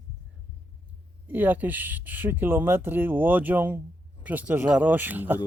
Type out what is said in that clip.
I jakieś 3 kilometry łodzią przez te zarośla.